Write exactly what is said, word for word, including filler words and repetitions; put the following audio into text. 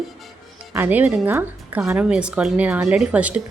అదేవిధంగా కారం వేసుకోవాలి. నేను ఆల్రెడీ ఫస్ట్.